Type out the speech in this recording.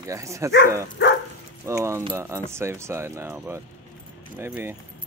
Guys, that's a little on the unsafe side now, but maybe.